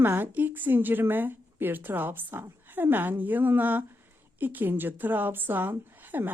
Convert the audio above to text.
Hemen ilk zincirime bir trabzan, hemen yanına ikinci trabzan, hemen.